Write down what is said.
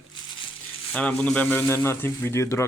Hemen bunu ben bir önlerine atayım. Videoyu durak.